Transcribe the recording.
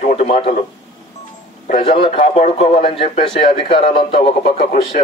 ఇటువంటి మాటలు ప్రజలను కాపాడుకోవాలని చెప్పేసి అధికారులంతా ఒక పక్క కృషి.